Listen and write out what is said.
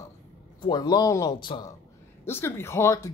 For a long, long time. It's going to be hard to